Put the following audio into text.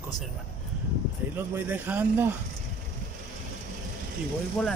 Hermano. Ahí los voy dejando y voy volando.